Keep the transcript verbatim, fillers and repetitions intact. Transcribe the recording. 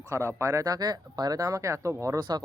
খারাপ। পায়রাটাকে পায়রাটা আমাকে এত ভরসা।